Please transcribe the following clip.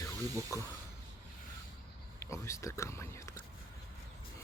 Глибоко. Ось така монетка.